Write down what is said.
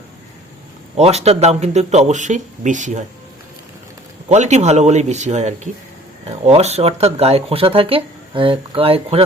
অশটার দাম কিন্তু একটু অবশ্যই বেশি হয়, কোয়ালিটি ভালো বলেই বেশি হয় আর কি। অশ অর্থাৎ গায়ে খোসা থাকে, গায়ে খোসা।